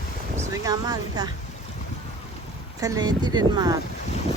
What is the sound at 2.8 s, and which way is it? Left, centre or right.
Speech, centre.